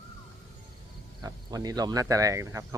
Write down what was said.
ครับวันนี้ลมน่าจะแรงนะครับ